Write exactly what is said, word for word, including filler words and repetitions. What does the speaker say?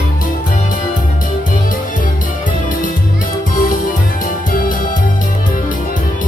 (no speech)